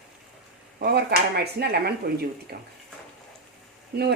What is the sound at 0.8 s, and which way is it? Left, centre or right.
Speech, right.